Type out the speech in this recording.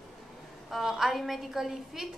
Are you medically fit?